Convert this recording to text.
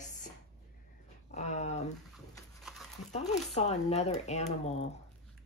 I thought I saw another animal.